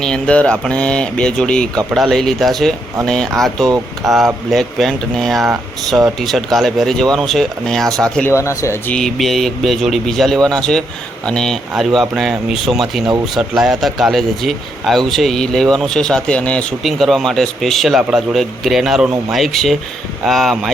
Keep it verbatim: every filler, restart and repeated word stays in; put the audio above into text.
ની અંદર આપણે બે જોડી કપડાં લઈ લીધા છે અને આ તો આ બ્લેક પેન્ટ ને આ ટી શર્ટ કાલે પહેરી જવાનું છે અને આ સાથે લેવાના છે. હજી બે એક બે જોડી બીજા લેવાના છે. અને આ રહ્યું, આપણે મીશોમાંથી નવું શર્ટ લાવ્યા હતા, કાલે જ હજી આવ્યું છે, એ લેવાનું છે સાથે. અને શૂટિંગ કરવા માટે સ્પેશિયલ આપણા જોડે ગ્રેનારોનું માઇક છે. આ માઇક.